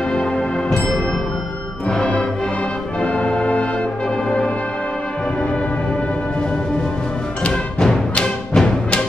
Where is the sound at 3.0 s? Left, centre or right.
Left.